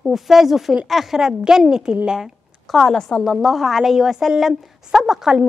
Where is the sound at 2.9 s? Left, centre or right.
Centre.